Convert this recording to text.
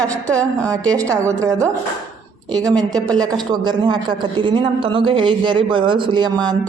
ಅಷ್ಟು ಟೇಸ್ಟ್ ಆಗುತ್ತೆ ಅದು. ಈಗ ಮೆಂತ್ಯ ಪಲ್ಯಕ್ಕೆ ಅಷ್ಟು ಒಗ್ಗರಣೆ ಹಾಕಾಕತ್ತಿದ್ದೀನಿ. ನಮ್ಮ ತನುಗೆ ಹೇಳಿದ್ದೆ ರೀ, ಬೆಳ್ಳುಳ್ಳಿ ಸುಲಿಯಮ್ಮ ಅಂತ.